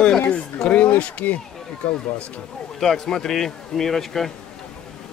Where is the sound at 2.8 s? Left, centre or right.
Centre.